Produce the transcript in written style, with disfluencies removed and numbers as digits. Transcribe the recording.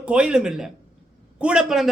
கோயிலும் இல்லை. கூட பிறந்த.